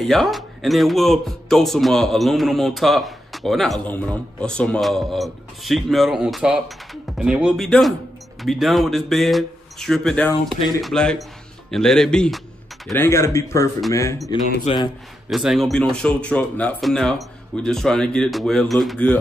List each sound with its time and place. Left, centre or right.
0.1 s a man's voice: centre; by 14.9 s left
15.2 s a man's voice: centre